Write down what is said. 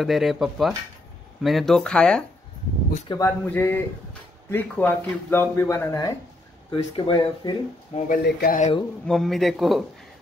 दे रहे पापा। मैंने दो खाया, उसके बाद मुझे क्लिक हुआ कि ब्लॉग भी बनाना है, तो इसके बाद फिर मोबाइल लेके आया हूँ। मम्मी देखो।